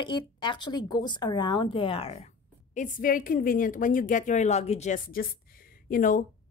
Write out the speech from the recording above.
It actually goes around there. It's very convenient when you get your luggages, just, you know,